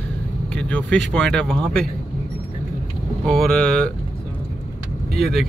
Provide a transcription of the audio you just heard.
कि जो fish point है वहाँ पे। और ये देखें।